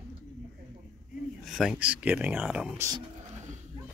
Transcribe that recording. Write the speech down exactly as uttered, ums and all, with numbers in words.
Thanksgiving items.